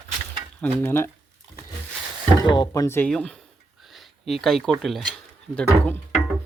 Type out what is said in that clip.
അങ്ങനെ ഇത് ഓപ്പൺ ചെയ്യും. ഈ കൈക്കോട്ടില്ലേ, ഇതെടുക്കും.